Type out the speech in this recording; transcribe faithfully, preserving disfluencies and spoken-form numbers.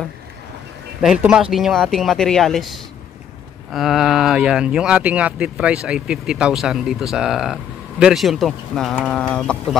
Dahil tumaas din yung ating materyales. Ah, yan, yung ating update price ay fifty thousand dito sa version two na back to back.